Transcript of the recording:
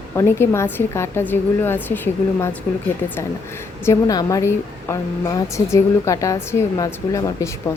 অনেকে মাছের কাঁটা যেগুলো আছে সেগুলো মাছগুলো খেতে চায় না। যেমন আমার এই মাছে যেগুলো কাটা আছে ওই মাছগুলো আমার বেশি পছন্দ।